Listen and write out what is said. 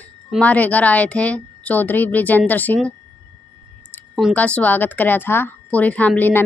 हमारे घर आए थे चौधरी बृजेंद्र सिंह, उनका स्वागत करा था पूरी फैमिली ने।